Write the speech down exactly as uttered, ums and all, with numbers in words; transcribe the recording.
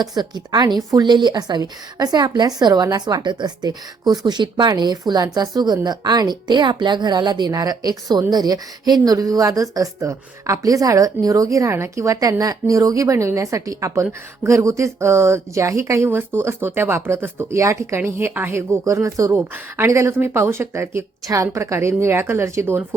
चकचकीत आणि फुललेली असावी असे आपल्या सर्वांनाच वाटत असते. खुसखुशीत पाने, फुलांचा सुगंध आणि ते आपल्या घराला देणारं एक सौंदर्य हे निर्विवादच असतं. आपली झाडं निरोगी राहणं किंवा त्यांना निरोगी बनविण्यासाठी आपण घरगुती ज्याही काही वस्तू असतो त्या वापरत असतो. या ठिकाणी हे आहे गोकर्णाचं रोप आणि त्याला तुम्ही पाहू शकता की छान प्रकारे निळ्या कलरची दोन.